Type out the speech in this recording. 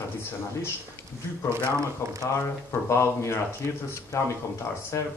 Tradicionalisht, dy programe kombëtare përballë njëra tjetrës, plani kombëtar serb.